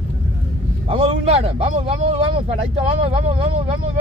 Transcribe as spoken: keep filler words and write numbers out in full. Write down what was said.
Vamos, Wilmar, vamos, vamos, vamos, paradito, vamos, vamos, vamos, vamos.